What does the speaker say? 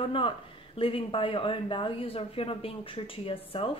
You're not living by your own values, or if you're not being true to yourself,